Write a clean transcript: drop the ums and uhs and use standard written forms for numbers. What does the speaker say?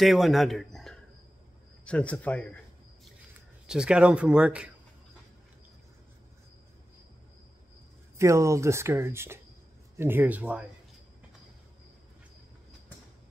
Day 100 since the fire. Just got home from work. Feel a little discouraged, and here's why.